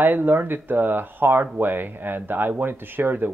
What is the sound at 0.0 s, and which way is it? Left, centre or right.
Speech, right.